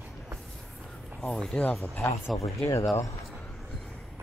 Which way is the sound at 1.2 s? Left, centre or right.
Centre.